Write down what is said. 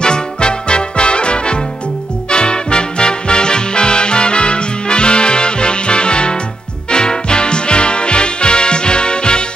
(no speech)